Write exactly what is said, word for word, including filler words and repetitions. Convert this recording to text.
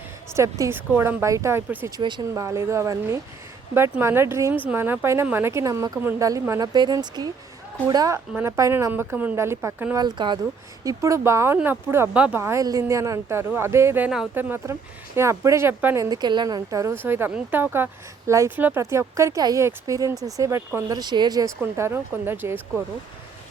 Step తీసుకోవడం. బయట ఇప్పుడు సిచ్యువేషన్ బాగాలేదు అవన్నీ. బట్ మన డ్రీమ్స్ మన పైన మనకి నమ్మకం ఉండాలి, మన పేరెంట్స్కి కూడా మన పైన నమ్మకం ఉండాలి, పక్కన వాళ్ళు కాదు. ఇప్పుడు బాగున్నప్పుడు అబ్బా బాగా వెళ్ళింది అని అంటారు, అదే ఏదైనా అవుతే మాత్రం నేను అప్పుడే చెప్పాను ఎందుకు వెళ్ళాను అంటారు. సో ఇదంతా ఒక లైఫ్లో ప్రతి ఒక్కరికి అయ్యే ఎక్స్పీరియన్సెసే. బట్ కొందరు షేర్ చేసుకుంటారు, కొందరు చేసుకోరు.